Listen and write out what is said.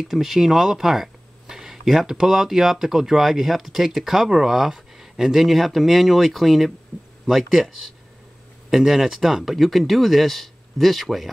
The machine all apart. You have to pull out the optical drive, you have to take the cover off, and then you have to manually clean it like this. And then it's done. But you can do this this way.